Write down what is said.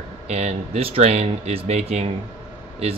And this drain is